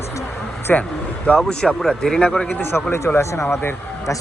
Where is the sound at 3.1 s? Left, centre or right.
Left.